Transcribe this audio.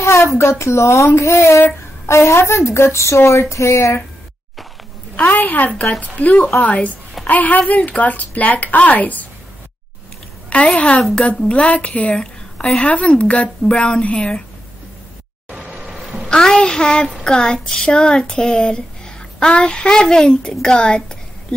Have got long hair. I haven't got short hair. I have got blue eyes. I haven't got black eyes. I have got black hair. I haven't got brown hair. I have got short hair. I haven't got.